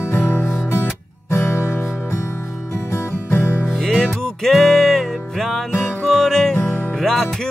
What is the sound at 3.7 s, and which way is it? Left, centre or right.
Music, centre.